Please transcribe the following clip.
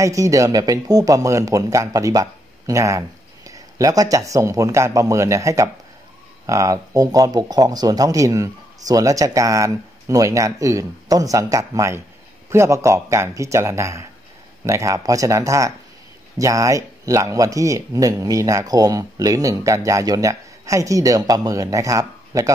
ให้ที่เดิมเนี่ยเป็นผู้ประเมินผลการปฏิบัติงาน แล้วก็จัดส่งผลการประเมินเนี่ยให้กับ องค์กรปกครองส่วนท้องถิ่นส่วนราชการหน่วยงานอื่นต้นสังกัดใหม่เพื่อประกอบการพิจารณา นะครับเพราะฉะนั้นถ้า ย้ายหลังวันที่1มีนาคมหรือ1กันยายนเนี่ยให้ที่เดิมประเมินนะครับแล้วก็